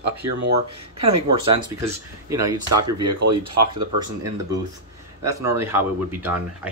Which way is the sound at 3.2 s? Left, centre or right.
Right.